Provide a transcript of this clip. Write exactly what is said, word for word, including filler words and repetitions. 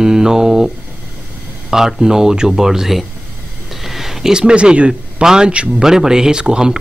नौ आठ नौ जो बर्ड्स है, इसमें से जो पांच बड़े बड़े हैं, इसको हम।